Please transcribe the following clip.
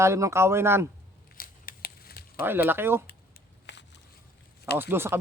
Ilalim ng kawayanan. Ay, lalaki oh. Tapos doon sa